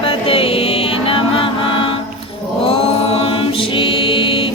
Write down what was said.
ಪತಯೇ ನಮಃ. ಓಂ ಶ್ರೀ.